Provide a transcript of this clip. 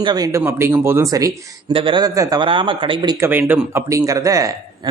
வேண்டும் அப்படிங்கும் போதும் சரி, இந்த விரதத்தை தவறாமல் கடைபிடிக்க வேண்டும் அப்படிங்கிறத.